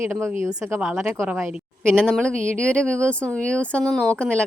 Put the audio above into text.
ഇടുമ്പോൾ വ്യൂസൊക്കെ വളരെ കുറവായിരിക്കും. പിന്നെ നമ്മൾ വീഡിയോയുടെ വ്യൂസൊന്നും നോക്കുന്നില്ല.